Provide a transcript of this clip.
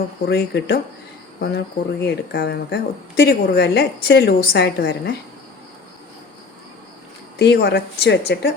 കുറുകി കിട്ടും. ഒന്ന് കുറുകി എടുക്കാവേ നമുക്ക്. ഒത്തിരി കുറുകല്ല, ഇച്ചിരി ലൂസായിട്ട് വരണേ. തീ കുറച്ച് വെച്ചിട്ട്.